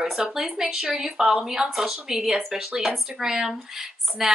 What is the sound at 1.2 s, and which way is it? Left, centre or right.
Speech, right.